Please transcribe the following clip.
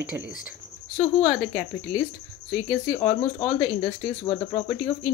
Capitalist. So who are the capitalists? So you can see almost all the industries were the property of